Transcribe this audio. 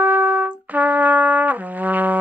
(no speech)